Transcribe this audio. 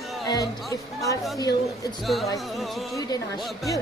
And if I feel it's the right thing to do, then I should do.